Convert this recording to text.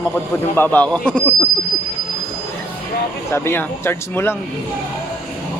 Mapudpud yung baba ko. Sabi niya, charge mo lang.